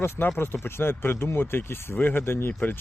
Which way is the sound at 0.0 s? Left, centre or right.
Left.